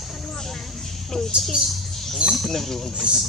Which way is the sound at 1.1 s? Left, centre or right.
Left.